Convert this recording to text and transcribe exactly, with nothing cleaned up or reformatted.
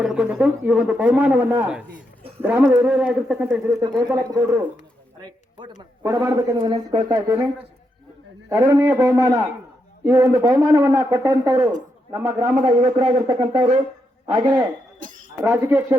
ಪಡೆದುಕೊಂಡಿದ್ದು, ಈ ಒಂದು ಬಹುಮಾನವನ್ನ ಗ್ರಾಮದ ಹಿರಿಯರಾಗಿರ್ತಕ್ಕಂಥ ಶ್ರೀ ಗೋಪಾಲಪ್ಪ ಗೌಡರು ಕೊಡಮಾಡಬೇಕೆಂದು ವಿನಂತಿಸಿಕೊಳ್ತಾ ಇದ್ದೇನೆ. ಎರಡನೆಯ ಬಹುಮಾನ, ಈ ಒಂದು ಬಹುಮಾನವನ್ನ ಕೊಟ್ಟಂತವರು ನಮ್ಮ ಗ್ರಾಮದ ಯುವಕರಾಗಿರ್ತಕ್ಕಂಥವ್ರು, ಹಾಗೆಯೇ ರಾಜಕೀಯ ಕ್ಷೇತ್ರ.